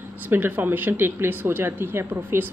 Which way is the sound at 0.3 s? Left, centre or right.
Right.